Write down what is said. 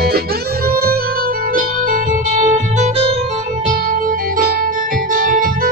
(no speech)